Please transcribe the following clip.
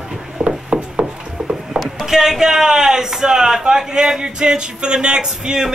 Okay, guys, if I could have your attention for the next few